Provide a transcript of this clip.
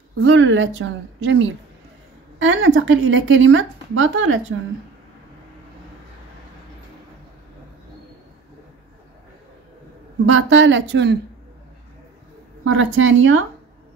ظلة. جميل. الآن ننتقل إلى كلمة بطلة. بطلة. مرة ثانية.